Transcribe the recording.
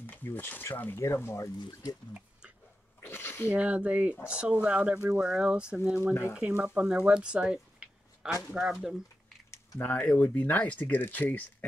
You was trying to get them or you was getting them? Yeah, they sold out everywhere else, and then when they came up on their website, I grabbed them. Now, it would be nice to get a Chase.